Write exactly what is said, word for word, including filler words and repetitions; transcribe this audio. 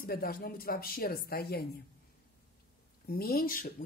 Тебя должно быть вообще расстояние. Меньше.